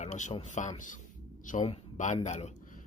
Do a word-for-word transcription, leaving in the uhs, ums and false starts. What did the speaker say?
No son fans, son vándalos.